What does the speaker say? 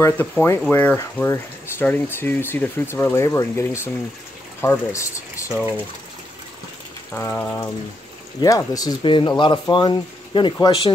We're at the point where we're starting to see the fruits of our labor and getting some harvest. So, yeah, this has been a lot of fun. If you have any questions,